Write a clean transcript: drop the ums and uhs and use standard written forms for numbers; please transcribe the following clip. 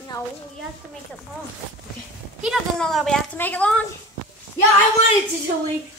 No, we have to make it long. Okay. He doesn't know that we have to make it long. Yeah, I wanted to delete.